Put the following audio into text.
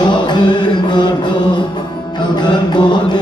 Şahê merda, ew dermanê.